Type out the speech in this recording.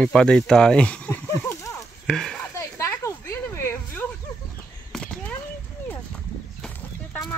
Pra deitar, hein? Não, pra deitar com o Billy mesmo, viu? É, você tá.